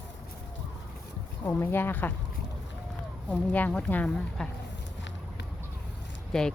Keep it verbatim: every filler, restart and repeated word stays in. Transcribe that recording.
องค์แม่ย่าค่ะ องค์แม่ย่างดงามมากค่ะ ใหญ่